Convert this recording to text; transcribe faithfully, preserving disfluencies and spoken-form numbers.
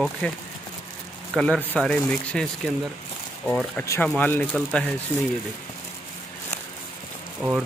है, कलर सारे मिक्स हैं इसके अंदर और अच्छा माल निकलता है इसमें, ये देखें। और।